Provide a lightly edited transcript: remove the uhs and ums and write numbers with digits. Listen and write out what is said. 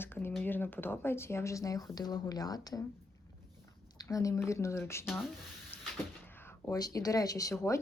Неймовірно подобається, я вже з нею ходила гуляти. Вона неймовірно зручна. Ось, і, до речі, сьогодні.